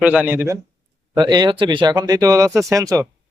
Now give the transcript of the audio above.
করে জানিয়ে দিবেন। তো এই হচ্ছে বিষয়। এখন দ্বিতীয় হচ্ছে সেন্সর।